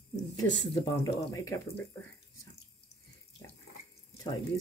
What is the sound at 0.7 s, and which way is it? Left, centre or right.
Speech, centre.